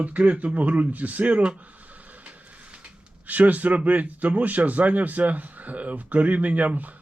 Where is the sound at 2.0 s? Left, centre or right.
Right.